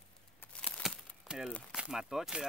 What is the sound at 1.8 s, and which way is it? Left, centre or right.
Speech, centre.